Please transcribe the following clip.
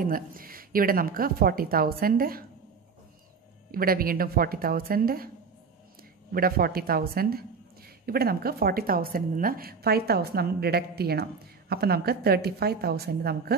ഇവിടെ നമുക്ക് 40,000, ഇവിടെ വീണ്ടും 40,000, ഇവിടെ 40,000, ഇവിടെ നമുക്ക് 40,000 നിന്ന് 5,000 നമ്മൾ ഡിഡക്റ്റ് ചെയ്യണം. അപ്പോൾ നമുക്ക് 35,000 നമുക്ക്.